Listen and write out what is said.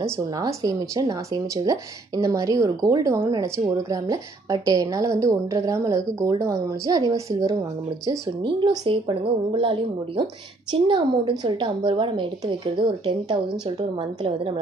So நான் சேமித்ததில் இந்த மாதிரி ஒரு கோல்டு வாங்கணும்னு நினச்சி 1 கிராமில், பட் என்னால் வந்து 1.5 கிராம் அளவுக்கு கோல்டும் வாங்க முடிஞ்சு, அதே மாதிரி சில்வரும் வாங்க முடிஞ்சு. ஸோ நீங்களும் சேவ் பண்ணுங்கள், உங்களாலையும் முடியும். சின்ன அமௌண்ட்டுன்னு சொல்லிட்டு 50 ரூபா நம்ம எடுத்து வைக்கிறது ஒரு 10,000 சொல்லிட்டு ஒரு மந்தில் வந்து நம்ம.